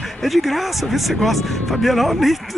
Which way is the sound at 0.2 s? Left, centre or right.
Centre.